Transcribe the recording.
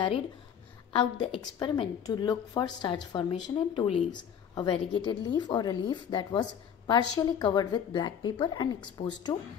Carried out the experiment to look for starch formation in two leaves, a variegated leaf or a leaf that was partially covered with black paper and exposed to